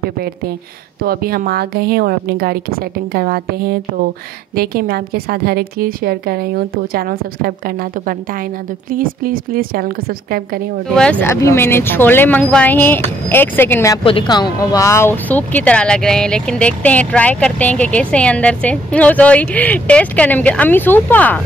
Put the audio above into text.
पे बैठते हैं। तो अभी हम आ गए हैं और अपनी गाड़ी की सेटिंग करवाते हैं। तो देखिए मैं आपके साथ हर एक चीज़ शेयर कर रही हूँ, तो चैनल सब्सक्राइब करना तो बनता है ना, तो please please please channel को सब्सक्राइब करें। और बस अभी मैंने छोले मंगवाए हैं, एक सेकंड में आपको दिखाऊं। वाह, सूप की तरह लग रहे हैं, लेकिन देखते हैं, ट्राई करते हैं कि कैसे हैं अंदर से। ओ सॉरी, टेस्ट करने में अम्मी सूप आ।